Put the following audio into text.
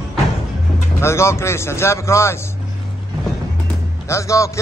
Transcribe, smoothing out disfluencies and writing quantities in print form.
Let's go, Christian. Jab cross. Let's go.